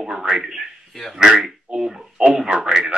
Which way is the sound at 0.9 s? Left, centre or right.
Centre.